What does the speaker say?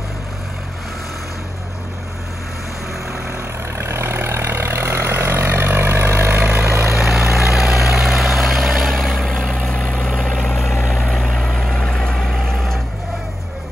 (no speech)